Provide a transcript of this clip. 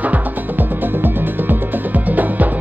(no speech)